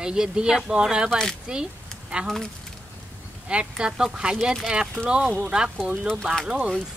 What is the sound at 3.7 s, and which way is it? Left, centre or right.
Speech, centre.